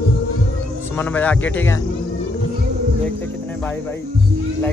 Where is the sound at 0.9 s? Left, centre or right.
Centre.